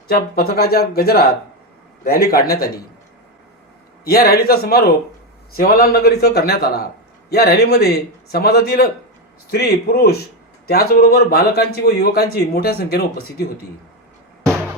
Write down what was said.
च्या पथकाच्या गजरात रॅली काढण्यात आली. या रॅलीचा समारोप सेवालाल नगर इथं करण्यात आला. या रॅलीमध्ये समाजातील स्त्री, पुरुष, त्याचबरोबर बालकांची व युवकांची मोठ्या संख्येने उपस्थिती होती.